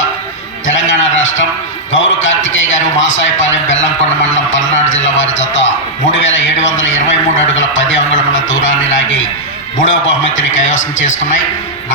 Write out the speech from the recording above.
తెలంగాణ రాష్ట్రం. గౌరు కార్తికేయ గారు, మాసాయిపాలెం, బెల్లంకొండ మండలం, పల్నాడు జిల్లా వారి జత 3723 అడుగుల 10 అంగుళముల దూరాన్ని లాగి మూడవ బహుమతిని కైవసం చేసుకున్నాయి.